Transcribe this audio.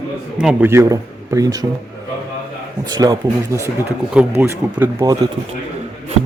Ну або євро по-іншому. От шляпу можна собі таку ковбойську придбати тут.